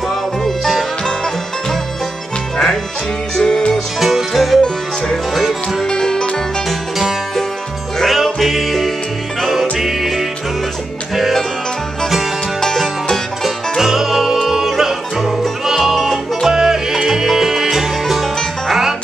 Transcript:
My roadside, and Jesus will take me safely through. There'll be no detours in heaven, no rough roads along the way. I